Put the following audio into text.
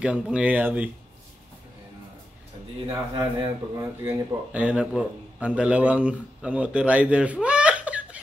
Ang pangyayari. Ayan na. Sa di inaasahan na yan, pag tingnan niyo po. Ayan na po, ang dalawang kamote riders.